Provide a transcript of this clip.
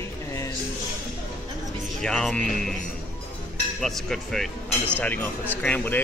And yum! Lots of good food. I'm just starting off with scrambled eggs.